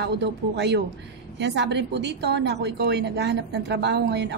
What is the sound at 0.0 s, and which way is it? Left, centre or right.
A woman's voice, right.